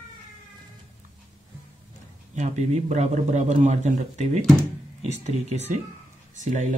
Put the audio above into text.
यहाँ पे भी बराबर बराबर मार्जिन रखते हुए इस तरीके से सिलाई।